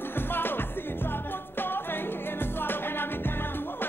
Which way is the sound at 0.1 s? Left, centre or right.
Left.